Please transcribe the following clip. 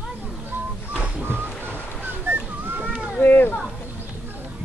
Reo.